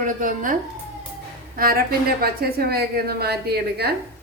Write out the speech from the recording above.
കൊടുത്തൊന്ന് അരപ്പിന്റെ പച്ചച്ചുവയൊക്കെ ഒന്ന് മാറ്റിയെടുക്കാം.